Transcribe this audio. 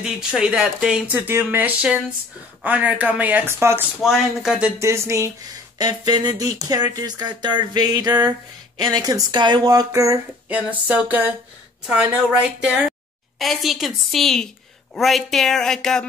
Trade that thing to do missions. On I got my Xbox One, got the Disney Infinity characters, got Darth Vader, Anakin Skywalker, and Ahsoka Tano right there. As you can see, right there, I got